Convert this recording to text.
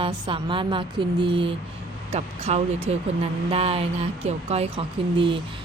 สามารถมาคืนดี กับเขาหรือเธอคนนั้นได้นะเกี่ยวก้อยขอคืนดี